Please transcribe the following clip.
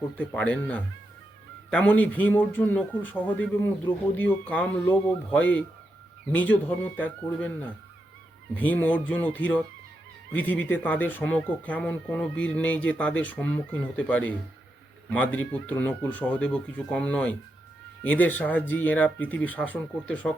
করতে পারেন না। তেমনি ভীম, অর্জুন, নকুল, সহদেব এবং দ্রৌপদীও কাম, লোভ ও ভয়ে নিজ ধর্ম ত্যাগ করবেন না। ভীম, অর্জুন অধিরথ, পৃথিবীতে তাঁদের সমকক্ষ এমন কোনো বীর নেই যে তাঁদের সম্মুখীন হতে পারে। মাদ্রীপুত্র নকুল সহদেবও কিছু কম নয়। এদের সাহায্যেই এরা পৃথিবী শাসন করতে।